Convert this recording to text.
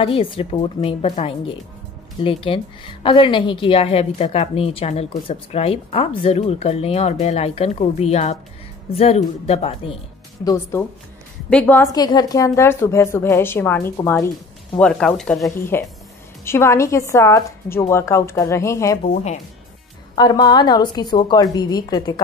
इस रिपोर्ट में बताएंगे। लेकिन अगर नहीं किया है अभी तक आपने चैनल को सब्सक्राइब, आप ज़रूर कर लें और बेल आइकन को भी आप ज़रूर दबा दें। दोस्तों, बिग बॉस के घर के अंदर सुबह सुबह शिवानी कुमारी वर्कआउट कर रही है। शिवानी के साथ जो वर्कआउट कर रहे हैं वो हैं अरमान और उसकी सो कॉल्ड बीवी कृतिका।